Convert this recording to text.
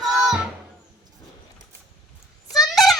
സുന്ദര.